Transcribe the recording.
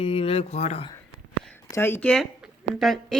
를 구하라. 자, 이게 일단.